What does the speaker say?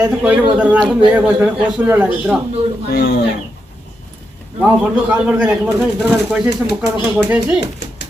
అయితే కోయడం కుదరదు నాకు, మీరే కోసుకున్నారు, కోసుకునే వాళ్ళు ఇద్దరు. బాగా పండు కాలు పడుకొని ఎక్క పడుకొని ఇద్దరు మీద కోసేసి ముక్కలు ముక్కలు కొట్టేసి.